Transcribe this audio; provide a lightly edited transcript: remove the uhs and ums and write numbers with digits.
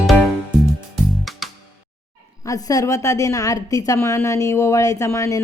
आज सर्वात आधी ना आरतीचा मान आणि ओवाळायचा मान आहे.